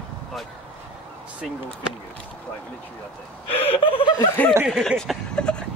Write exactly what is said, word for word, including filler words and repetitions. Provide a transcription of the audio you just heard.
Like single fingers, like literally like this.